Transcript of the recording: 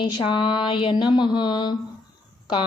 गणेशाय नमः.